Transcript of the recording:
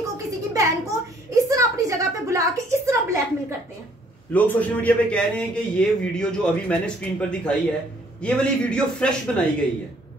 को, किसी की बहन को इस तरह अपनी जगह पे बुला के इस तरह ब्लैकमेल करते हैं। लोग सोशल मीडिया पे कह रहे हैं कि ये वीडियो जो अभी मैंने स्क्रीन पर दिखाई है, ये वाली वीडियो फ्रेश बनाई गई है।